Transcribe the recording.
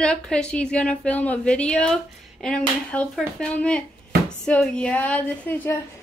Up because she's gonna film a video and I'm gonna help her film it. So yeah, this is just.